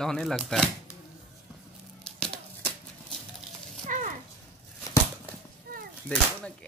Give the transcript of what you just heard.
होने लगता है। देखो ना।